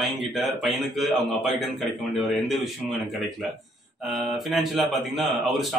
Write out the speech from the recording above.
பையனுக்கு அவங்க அப்பா கிட்ட இருந்து கிடைக்க வேண்டிய ஒரு எந்த விஷயமும் எனக்கு கிடைக்கல. ஃபினான்ஷியலாக பார்த்தீங்கன்னா அவர்.